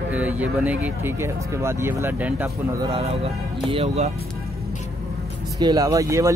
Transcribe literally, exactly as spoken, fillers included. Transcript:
ये बनेगी, ठीक है। उसके बाद ये वाला डेंट आपको नज़र आ रहा होगा, ये होगा। इसके अलावा ये वाली।